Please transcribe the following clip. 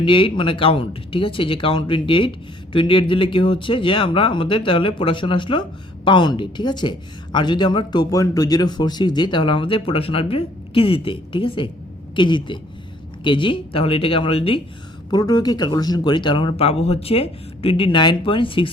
28 মানে কাউন্ট, ঠিক আছে? যে কাউন্ট 28, 28 দিলে কী হচ্ছে যে আমরা আমাদের তাহলে প্রোডাকশন আসলো পাউন্ডে, ঠিক আছে? আর যদি আমরা 2.2046 দিই, তাহলে আমাদের প্রোডাকশন আসবে কেজিতে, ঠিক আছে? কেজিতে, কেজি। তাহলে এটাকে আমরা যদি পুরোটাকে ক্যালকুলেশন করি, তাহলে আমরা পাবো হচ্ছে 29.6।